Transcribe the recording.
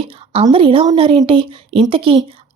అందరు ఇలా ఉన్నారేంటి? ఇంతకీ?